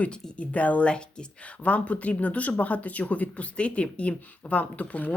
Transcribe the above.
І іде легкість. Вам потрібно дуже багато чого відпустити, і вам допоможе.